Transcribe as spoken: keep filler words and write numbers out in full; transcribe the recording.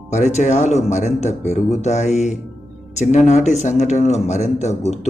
పరిచయాలు మరింత పెరుగుతాయి. చిన్ననాటి సంఘటనలు మరింత గుర్తు.